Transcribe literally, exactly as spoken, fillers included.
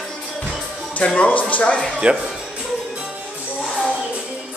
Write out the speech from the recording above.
Ten rows each side? Yep.